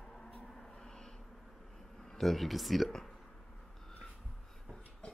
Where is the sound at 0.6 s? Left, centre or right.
Centre.